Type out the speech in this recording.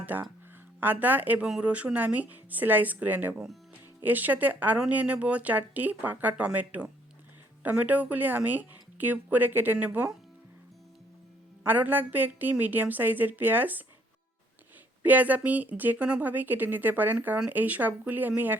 আদা এবং রসুন আমি স্লাইস করে নেব। এর সাথে আরও নিয়ে নেব 4টি পাকা টমেটো। টমেটোগুলি আমি কিউব করে কেটে নেব। আরও লাগবে একটি মিডিয়াম সাইজের পেঁয়াজ। পেঁয়াজ আপনি যে কোনোভাবেই কেটে নিতে পারেন, কারণ এই সবগুলি আমি।